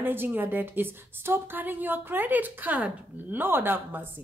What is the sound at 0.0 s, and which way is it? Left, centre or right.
A woman's voice, right.